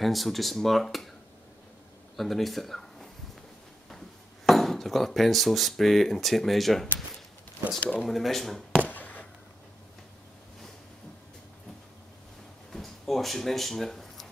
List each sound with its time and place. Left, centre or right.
0.0 s speech: centre
2.1 s speech: centre
4.5 s speech: centre
8.0 s speech: centre
8.7 s a sound: left
12.7 s a sound: centre